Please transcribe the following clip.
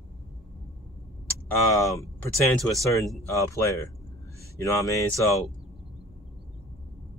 Pertaining to a certain player. You know what I mean? So